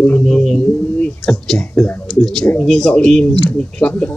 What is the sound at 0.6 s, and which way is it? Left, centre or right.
Speech, left.